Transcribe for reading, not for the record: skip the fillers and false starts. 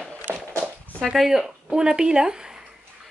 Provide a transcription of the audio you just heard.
Se ha caído una pila.